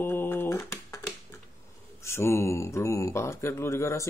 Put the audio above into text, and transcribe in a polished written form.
Belum parkir dulu di garasi.